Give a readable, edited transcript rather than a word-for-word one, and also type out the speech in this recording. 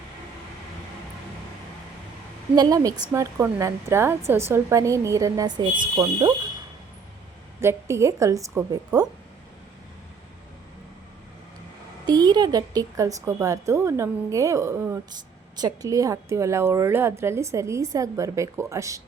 ಇದನ್ನೆಲ್ಲ ಮಿಕ್ಸ್ ಮಾಡ್ಕೊಂಡ ನಂತರ ಸ್ವಲ್ಪನೇ ನೀರನ್ನು ಸೇರಿಸ್ಕೊಂಡು ಗಟ್ಟಿಗೆ ಕಲಿಸ್ಕೋಬೇಕು. ತೀರ ಗಟ್ಟಿಗೆ ಕಲಿಸ್ಕೋಬಾರ್ದು. ನಮಗೆ ಚಕ್ಲಿ ಹಾಕ್ತೀವಲ್ಲ ಒರಳು, ಅದರಲ್ಲಿ ಸಲೀಸಾಗಿ ಬರಬೇಕು. ಅಷ್ಟು.